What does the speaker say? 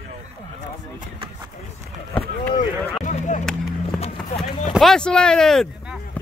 Isolated!